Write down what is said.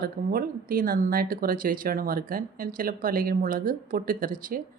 വറുക്കുമ്പോൾ തീ നന്നായിട്ട് കുറച്ച് വെച്ച് വേണം വറുക്കാൻ. ചിലപ്പോൾ അല്ലെങ്കിൽ മുളക് പൊട്ടിത്തെറിച്ച്.